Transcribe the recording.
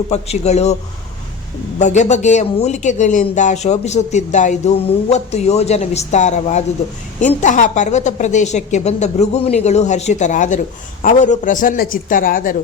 ಪಕ್ಷಿಗಳು, ಬಗೆ ಬಗೆಯ ಮೂಲಿಕೆಗಳಿಂದ ಶೋಭಿಸುತ್ತಿದ್ದ ಇದು 30 ಯೋಜನ ವಿಸ್ತಾರವಾದುದು. ಇಂತಹ ಪರ್ವತ ಪ್ರದೇಶಕ್ಕೆ ಬಂದ ಭೃಗುಮುನಿಗಳು ಹರ್ಷಿತರಾದರು. ಅವರು ಪ್ರಸನ್ನ ಚಿತ್ತರಾದರು.